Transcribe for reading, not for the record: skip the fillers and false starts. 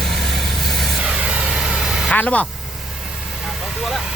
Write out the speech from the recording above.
ขาดแล้วเปล่า สองตัวแล้ว